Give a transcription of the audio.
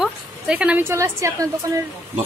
তো এখানে আমি চলে আসছি আপনার দোকানের।